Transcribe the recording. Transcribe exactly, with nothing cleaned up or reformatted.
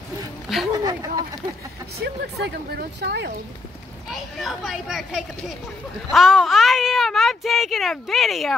Oh my god. She looks like a little child. Ain't nobody better take a picture. Oh, I am. I'm taking a video.